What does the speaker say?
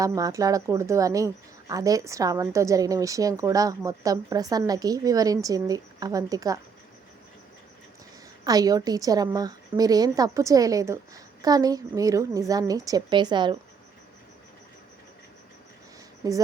మాట్లాడకూడదు అని అదే శ్రావణ్తో జరిగిన విషయం కూడా మొత్తం ప్రసన్నకి వివరించింది అవంతిక. అయ్యో టీచర్ అమ్మ, మీరేం తప్పు చేయలేదు. కానీ మీరు నిజాన్ని చెప్పేశారు.